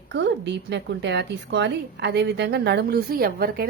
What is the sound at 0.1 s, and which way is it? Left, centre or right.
A woman's voice, right.